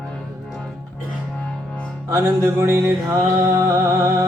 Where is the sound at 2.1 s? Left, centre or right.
Right.